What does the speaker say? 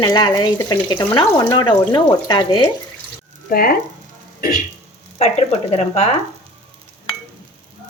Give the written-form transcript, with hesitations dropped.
நல்லா இது பண்ணிக்கிட்டோம்னா ஒன்றோட ஒன்று ஒட்டாது. இப்போ பட்டர் போட்டுக்கிறேன்ப்பா.